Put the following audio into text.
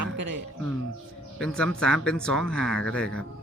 ก็ได้ เป็น33เป็น25ก็ได้ครับ